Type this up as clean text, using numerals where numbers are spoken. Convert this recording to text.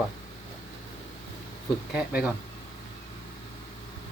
ฝึกแคะไปก่อน